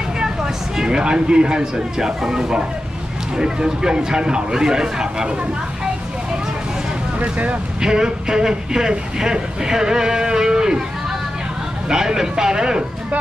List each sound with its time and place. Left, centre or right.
0.2 s speech: centre
7.2 s speech: right
7.8 s speech: centre